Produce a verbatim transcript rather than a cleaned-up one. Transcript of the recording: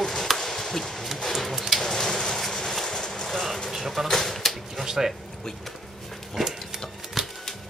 ほい。じゃあ、後ろかな。デッキの下へ。ほい。持ってった。